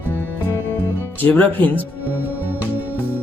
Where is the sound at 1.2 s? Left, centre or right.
Left.